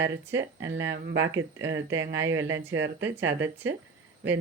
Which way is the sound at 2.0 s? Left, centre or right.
Right.